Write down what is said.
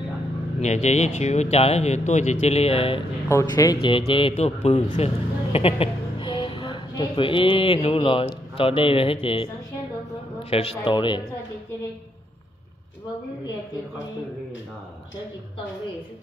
Nè chị chịu cha thì tôi chỉ chơi li câu chế chị tôi bự chứ. Tôi bự ít lú lo cho đây rồi hết chị. Sợ tàu đi.